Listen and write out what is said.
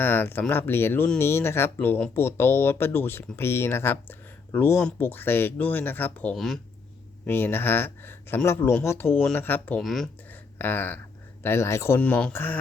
สำหรับเหรียญรุ่นนี้นะครับ หลวงปู่โตวัดประดู่ฉิมพีนะครับ ร่วมปลุกเสกด้วยนะครับผม นี่นะฮะสำหรับหลวงพ่อทูลนะครับผม หลายๆคนมองข้าม